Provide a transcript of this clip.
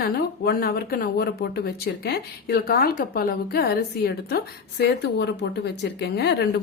நான் 1 ஹவருக்கு நான் ஊற போட்டு வச்சிருக்கேன். இதில் 1/4 கப் அளவுக்கு அரிசி எடுத்தும் சேர்த்து ஊற போட்டு வச்சிருக்கேங்க. 2